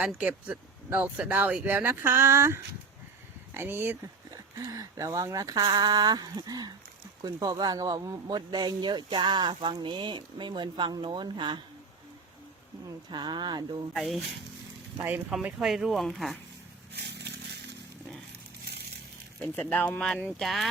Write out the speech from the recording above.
การเก็บดอกสะเดาอีกแล้วนะคะ อันนี้ ระวังนะคะ คุณพ่อบ้านก็บอกมดแดงเยอะจ้าฝั่งนี้ไม่เหมือนฝั่งโน้นค่ะ ค่ะดูใบเขาไม่ค่อยร่วงค่ะ เป็นสะเดามันจ้า